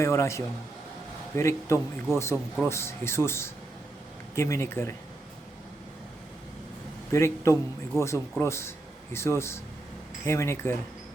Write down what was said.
Orasyon. Perictum ego sum crux Jesus Geminicer. Perictum ego sum crux Jesus Geminicer.